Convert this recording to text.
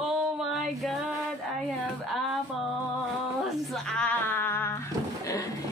Oh my God, I have apples! Ah!